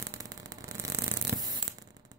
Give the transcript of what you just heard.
(no speech)